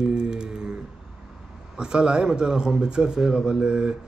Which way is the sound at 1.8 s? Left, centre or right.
Centre.